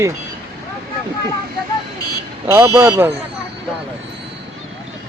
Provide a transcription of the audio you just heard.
हा, बर बर.